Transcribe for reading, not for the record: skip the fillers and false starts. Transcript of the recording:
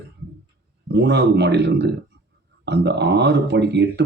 3வது மாடியிலேருந்து அந்த 6 படிக்கு 8.